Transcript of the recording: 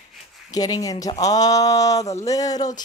Getting into all the little